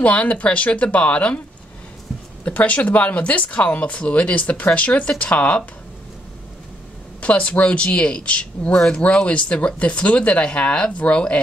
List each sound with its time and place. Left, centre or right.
0.0 s speech: left
2.4 s speech: left
7.2 s speech: left